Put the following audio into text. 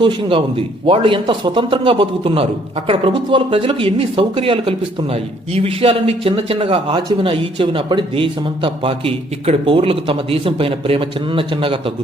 సంతోషంగా ఉంది, వాళ్ళు ఎంత స్వతంత్రంగా బతుకుతున్నారు, అక్కడ ప్రభుత్వాలు ప్రజలకు ఎన్ని సౌకర్యాలు కల్పిస్తున్నాయి. ఈ విషయాలన్నీ చిన్న చిన్నగా ఆ చెవిన ఈ చెవిన పడి దేశమంతా పాకి ఇక్కడి పౌరులకు తమ దేశం పైన ప్రేమ చిన్న చిన్నగా తగ్గుతుంది.